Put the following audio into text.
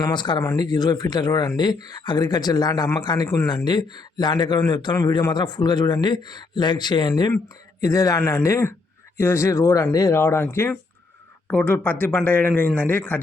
నమస్కారం అండి. 20 ఫీట్ల రోడ్ అండి. అగ్రికల్చర్ ల్యాండ్ అమ్మకానికి ఉందండి. ల్యాండ్ ఎక్కడ ఉందో చెప్తాను. వీడియో మాత్రం ఫుల్గా చూడండి, లైక్ చేయండి. ఇదే ల్యాండ్ అండి. ఇది వచ్చి రోడ్ అండి. రావడానికి టోటల్ పత్తి పంట వేయడం జరిగిందండి.